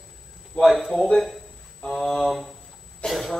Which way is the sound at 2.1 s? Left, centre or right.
Centre.